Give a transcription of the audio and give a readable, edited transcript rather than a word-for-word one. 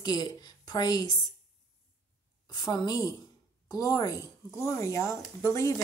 Get praise from me. Glory, glory, y'all. Believe.